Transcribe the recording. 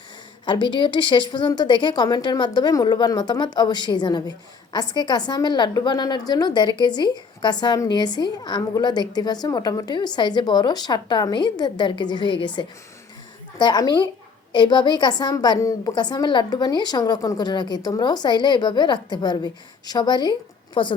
আর ভিডিওটি শেষ পর্যন্ত দেখে কমেন্টের মাধ্যমে মূল্যবান মতামত অবশ্যই জানাবে। আজকে কাঁচা আমের লাড্ডু বানানোর জন্য 1.5 কেজি কাঁচা আম নিয়েছি। আমগুলো দেখতে পাচ্ছ মোটামুটি সাইজে বড়, 7টা আমই 1.5 কেজি হয়ে গেছে। তাই আমি এইভাবেই কাঁচা আমের লাড্ডু বানিয়ে সংরক্ষণ করে রাখি। তোমরাও চাইলে এইভাবে রাখতে পারবে, সবারই পছন্দ।